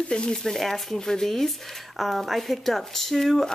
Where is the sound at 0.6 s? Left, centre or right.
Centre.